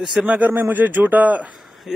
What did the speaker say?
श्रीनगर में मुझे झूठा।